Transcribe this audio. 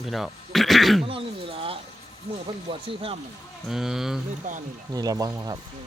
พี่น้อง มานอนอยู่นี่ล่ะเมื่อเพิ่นบวชชีพราหมณ์นั่น อืม ในป่านี่ล่ะ นี่แหละบ้างครับ